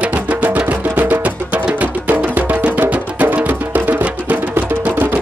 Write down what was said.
(no speech)